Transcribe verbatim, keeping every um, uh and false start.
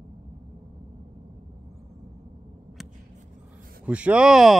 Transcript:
Good shot.